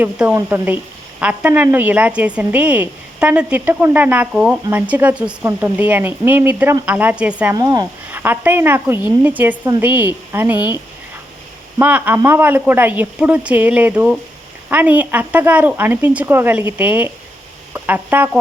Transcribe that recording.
చెబుతూ ఉంటుంది. అత్త నన్ను ఇలా చేసింది, తను తిట్టకుండా నాకు మంచిగా చూసుకుంటుంది అని, మేమిద్దరం అలా చేశాము, అత్తయ్య నాకు ఇన్ని చేస్తుంది అని, మా అమ్మ వాళ్ళు కూడా ఎప్పుడూ చేయలేదు అని అత్తగారు అనిపించుకోగలిగితే అత్త.